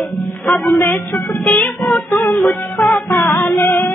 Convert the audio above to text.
अब मैं छुपती हूँ तू मुझको पाले।